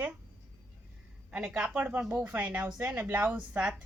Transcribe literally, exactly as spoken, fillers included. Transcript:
અને કાપડ પણ બહુ ફાઇન આવશે અને બ્લાઉઝ સાથે.